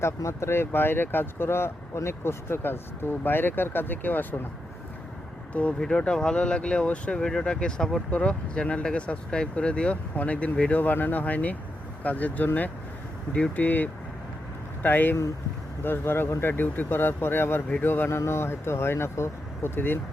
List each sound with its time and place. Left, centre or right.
0.2 s speech: left
5.8 s speech: centre; by 18.2 s left
18.2 s speech: left